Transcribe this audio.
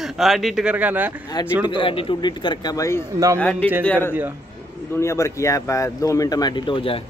Edit करके ना, edit उडिट करके भाई, नाम चेंज कर दिया। दुनिया भर की ऐप है, 2 मिनट में एडिट हो जाए।